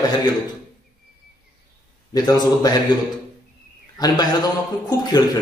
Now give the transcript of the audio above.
बाहेर गेलो, मित्रांसोबत बाहेर गेलो आणि बाहेर जाऊन आपण खूप खेळ खेळलो.